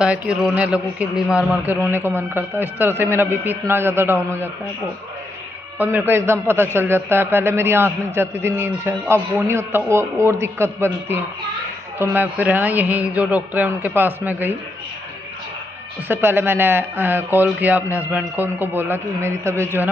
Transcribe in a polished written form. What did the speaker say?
है कि रोने लगूँ, किल्ली मार मार के रोने को मन करता है। इस तरह से मेरा बीपी इतना ज़्यादा डाउन हो जाता है वो, और मेरे को एकदम पता चल जाता है। पहले मेरी आँख मिच जाती थी नींद से, अब वो नहीं होता, और दिक्कत बनती है। तो मैं फिर है ना यहीं जो डॉक्टर है उनके पास में गई। उससे पहले मैंने कॉल किया अपने हस्बैंड को, उनको बोला कि मेरी तबीयत जो है ना।